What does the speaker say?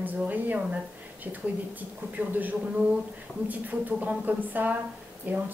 Zori, j'ai trouvé des petites coupures de journaux, une petite photo grande comme ça, et en